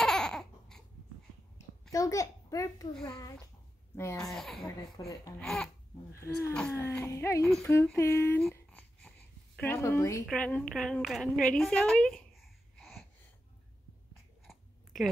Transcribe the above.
Go get burp rag. Yeah, where did I put it? I don't know. Let me put his clothes back Hi, are you pooping? Grunting, Probably. Grunting, grunting, grunting. Ready, Zoe?